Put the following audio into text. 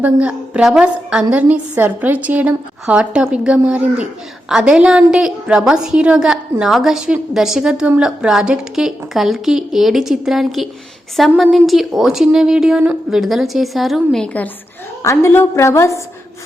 సందర్భంగా ప్రభాస్ అందరినీ సర్ప్రైజ్ చేయడం హాట్ టాపిక్ గా మారింది. అదెలా అంటే ప్రభాస్ హీరోగా నాగ్ అశ్విన్ దర్శకత్వంలో ప్రాజెక్ట్ కే కల్కి ఏడి చిత్రానికి సంబంధించి ఓ చిన్న వీడియోను విడుదల చేశారు మేకర్స్. అందులో ప్రభాస్